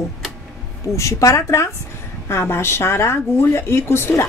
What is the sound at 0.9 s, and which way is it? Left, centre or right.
Speech, left.